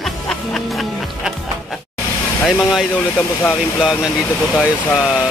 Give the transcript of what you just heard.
Hi mga idol, welcome po sa aking vlog. Nandito po tayo sa